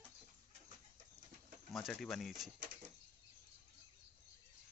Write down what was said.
মাচাটি বানিয়েছি।